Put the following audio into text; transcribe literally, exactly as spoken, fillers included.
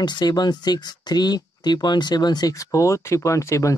Seven six three, three point seven six four, three point seven.